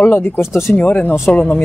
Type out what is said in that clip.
Di questo signore non solo non mi